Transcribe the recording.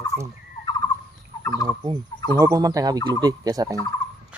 পোন, 15 পোন, 15 পোনমান টেঙা বিকিলোঁ দেই, কেঁচা টেঙা।